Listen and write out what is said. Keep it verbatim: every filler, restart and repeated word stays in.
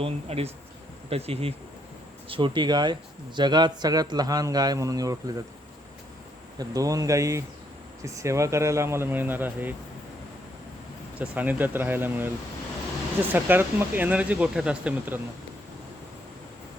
दोन अडीच फुटाची ही छोटी गाय जगात सगळ्यात लहान गाय म्हणून ओळखली जाते. या दोन गायीची सेवा करायला आम्हाला मिळणार आहे, त्या सानिध्यात राहायला मिळेल. म्हणजे सकारात्मक एनर्जी गोठ्यात असते मित्रांनो.